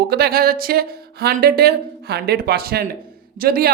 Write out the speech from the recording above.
দেখা যাচ্ছে 100-এর 100%। যদি।